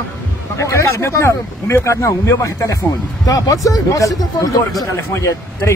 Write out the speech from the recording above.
Tá bom? Esse contato não, o meu não, o meu mais telefone. Tá, pode ser, pode ser telefone. Doutor, meu telefone é 3.